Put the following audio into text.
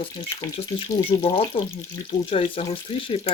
Часничком. Часничку вже багато, тоді виходить гостріший.